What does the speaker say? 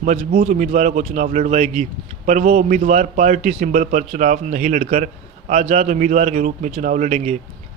मजबूत उम्मीदवारों को चुनाव लड़वाएगी, पर वो उम्मीदवार पार्टी सिंबल पर चुनाव नहीं लड़कर आज़ाद उम्मीदवार के रूप में चुनाव लड़ेंगे।